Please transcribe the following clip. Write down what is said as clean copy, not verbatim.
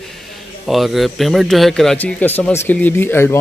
और पेमेंट जो है कराची के कस्टमर्स के लिए भी एडवांस।